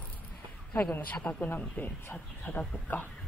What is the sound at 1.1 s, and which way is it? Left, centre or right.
Speech, left.